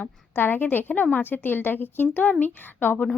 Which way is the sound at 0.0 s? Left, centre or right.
Left.